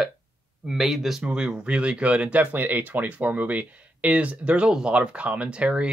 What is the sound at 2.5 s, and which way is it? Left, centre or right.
Speech, right.